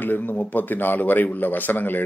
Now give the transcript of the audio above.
34 வரை உள்ள வசனங்களை.